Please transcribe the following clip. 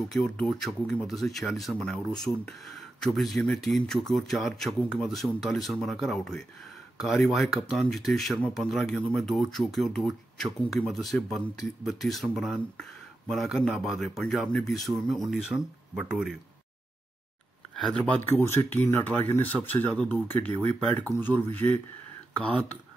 चौके और 2 छक्कों की मदद से 46 रन बनाए और रोसो 24 गेंद में 3 चौके और 4 छक्कों की मदद से 39 रन बनाकर आउट हुए। कार्यवाहक कप्तान जितेश शर्मा 15 गेंदों में 2 चौके और 2 छक्कों की मदद से 32 रन बनाकर नाबाद रहे। पंजाब ने 20 ओवर में 19 रन बटोरे। हैदराबाद की ओर से टी नटराजन ने सबसे ज्यादा 2 विकेट लिए। वहीं पैट कमिंस और विजय कांत।